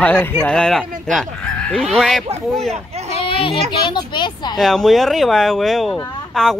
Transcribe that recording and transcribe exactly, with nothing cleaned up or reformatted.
Mira, mira, mira. Hijo de puya. Es que no pesa. Era muy arriba, eh, huevo. Ah,